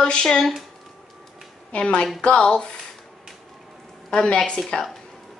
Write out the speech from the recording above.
Ocean and my Gulf of Mexico.